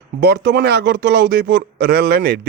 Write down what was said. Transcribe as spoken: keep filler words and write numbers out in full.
বর্তমানে আগরতলা উদয়পুর রেল লাইনে।